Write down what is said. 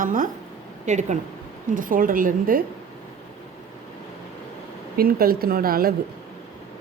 நம்ம எடுக்கணும். இந்த ஷோல்டர்லேருந்து பின் கழுத்தினோட அளவு.